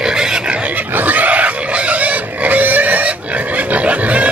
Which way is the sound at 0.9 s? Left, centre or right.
Right.